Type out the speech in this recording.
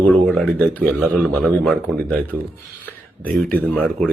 ಓಡಾಡಿದ್ದಾಯ್ತು, ಎಲ್ಲರಲ್ಲೂ ಮನವಿ ಮಾಡ್ಕೊಂಡಿದ್ದಾಯ್ತು, ದಯವಿಟ್ಟು ಇದನ್ನು ಮಾಡಿಕೊಡಿ.